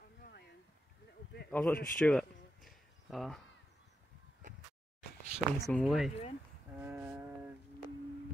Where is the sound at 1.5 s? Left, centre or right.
Centre.